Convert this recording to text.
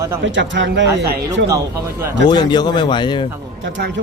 ก็ต้อง ไปจับทางได้ อาศัยลูก ช่วง เก่าเข้ามาช่วย บูอย่างเดียวก็ไม่ไหวใช่ไหม ครับผม จับทางช่วง